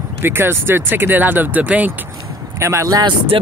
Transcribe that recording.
Because they're taking it out of the bank. And my last